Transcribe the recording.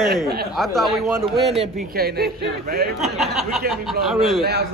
I thought we wanted to win NPK next year, baby. We can't be blowing 9,000.